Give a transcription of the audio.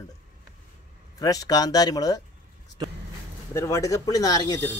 Fresh കാന്താരി മുളക്, വടുകപ്പുളി നാരങ്ങ വെച്ചിട്ടുണ്ട്.